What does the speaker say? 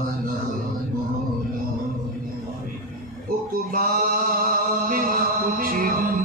मौला। उक़बा में कुछ।